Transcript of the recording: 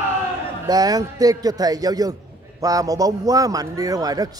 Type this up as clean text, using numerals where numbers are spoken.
Đáng tiếc cho thầy giáo Dương, pha một bóng quá mạnh đi ra ngoài rất.